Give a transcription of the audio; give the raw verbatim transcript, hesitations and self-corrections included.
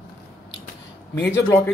Major blockage.